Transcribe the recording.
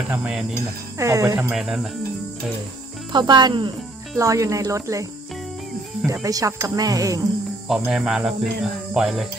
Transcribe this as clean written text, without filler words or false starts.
ทำไมอันนี้น่ะ เออ เอาไปทำไมนั้นน่ะ เออ พ่อบ้านรออยู่ในรถเลย เดี๋ยวไปช็อปกับแม่เอง พอแม่มาแล้วคือปล่อยเลย